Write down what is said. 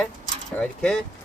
제가 이렇게.